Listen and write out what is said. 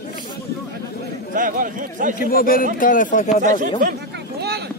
Sai agora, junto, sai. Que bobeira do cara foi aquela dali.